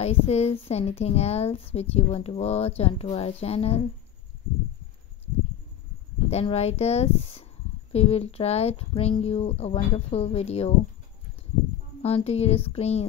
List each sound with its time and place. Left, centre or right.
0.0 s speech: left
6.3 s speech: left
12.0 s speech: left